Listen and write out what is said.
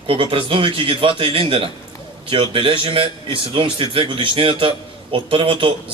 Кога празнувајќи ги двата Илиндена, ќе одбележиме и 72 годишнината од првото.